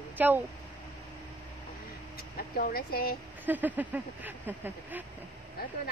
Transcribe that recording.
Châu. Bác Châu lái xe. Đó, tôi.